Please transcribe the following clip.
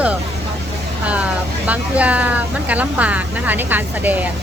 บางเทื่อมันก็ลำบากนะคะในการแสดง